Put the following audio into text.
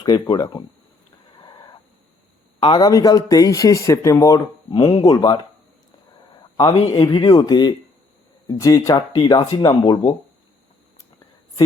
Subscribe করে রাখুন। আগামীকাল 23শে সেপ্টেম্বর মঙ্গলবার আমি এই ভিডিওতে যে চারটি রাশির নাম বলবো, সেই